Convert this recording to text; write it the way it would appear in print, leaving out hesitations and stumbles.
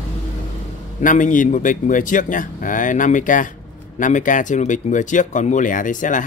50.000 một bịch 10 chiếc nhá. Đấy, 50k. 50k trên một bịch 10 chiếc, còn mua lẻ thì sẽ là.